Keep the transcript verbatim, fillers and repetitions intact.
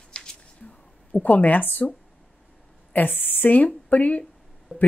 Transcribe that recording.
O comércio é sempre